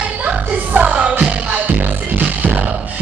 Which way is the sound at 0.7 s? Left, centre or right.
Right.